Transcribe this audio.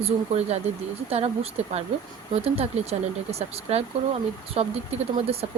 Zoom করে যাদের দিয়েছি তারা বুঝতে পারবে। নতুন থাকলে চ্যানেলটাকে সাবস্ক্রাইব করো। আমি সব দিক থেকে তোমাদের সাপোর্ট।